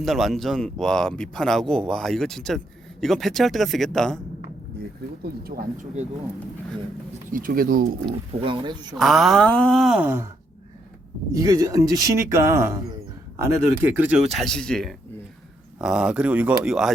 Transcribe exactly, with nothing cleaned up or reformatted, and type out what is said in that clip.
날 완전 와 밑판하고 와 이거 진짜 이건 폐차할 때가 쓰겠다. 예, 그리고 또 이쪽 안쪽에도 예, 이쪽에도 보강을 해주셔. 아 이거 이제, 이제 쉬니까 예, 안에도 이렇게 그렇죠. 이거 잘 쉬지. 예. 아 그리고 이거 이거 아.